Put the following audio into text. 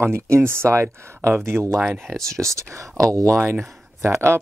on the inside of the lion head. So just align that up.